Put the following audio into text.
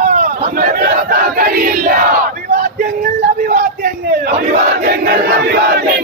നമ്മെ പിളർത്താൻ കഴിയില്ല. അഭിവാദ്യങ്ങൾ, അഭിവാദ്യങ്ങൾ, അഭിവാദ്യങ്ങൾ, അഭിവാദ്യങ്ങൾ.